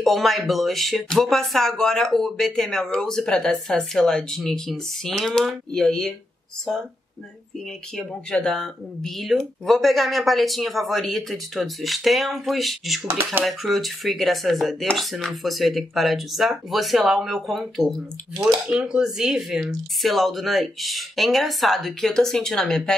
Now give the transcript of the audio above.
Oh My Blush. Vou passar agora o BT Melrose pra dar essa seladinha aqui em cima. E aí, só, né, vim aqui, é bom que já dá um brilho. Vou pegar minha paletinha favorita de todos os tempos. Descobri que ela é cruelty free, graças a Deus. Se não fosse, eu ia ter que parar de usar. Vou selar o meu contorno. Vou, inclusive, selar o do nariz. É engraçado que eu tô sentindo a minha pele.